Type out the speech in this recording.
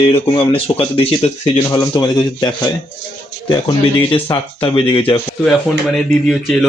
এরকম মানে শোকাতে দিয়েছি, তো সেই জন্য ভাবলাম তোমাদের কাছে দেখায়। তো এখন বেজে গেছে 7টা বেজে গেছে এখন। তো এখন মানে দিদি হচ্ছে এলো।